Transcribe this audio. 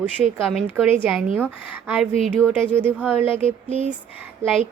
অবশ্যই কমেন্ট করে জানিও। আর ভিডিওটা যদি ভালো লাগে প্লিজ লাইক।